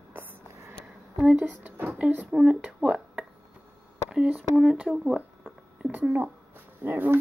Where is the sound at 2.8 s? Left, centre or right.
Centre.